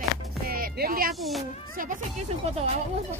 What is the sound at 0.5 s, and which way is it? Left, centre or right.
Music, right.